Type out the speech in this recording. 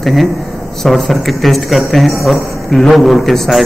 हैं, short circuit test करते हैं और low voltage side.